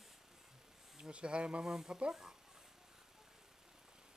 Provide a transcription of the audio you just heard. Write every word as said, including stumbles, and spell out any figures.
You say hi to Mama and Papa?